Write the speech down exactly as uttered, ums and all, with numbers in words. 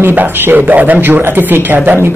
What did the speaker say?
می‌بخشه، به آدم جرأت فکر کردن.